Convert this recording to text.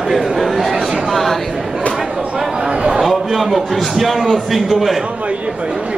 Abbiamo Cristiano Raffin, dov'è?